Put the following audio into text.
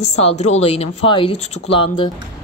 Saldırı olayının faili tutuklandı.